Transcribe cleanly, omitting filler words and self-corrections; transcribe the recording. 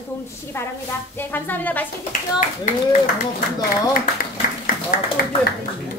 도움 주시기 바랍니다. 네, 감사합니다. 맛있게 드십시오. 네, 고맙습니다. 아, 또 이게.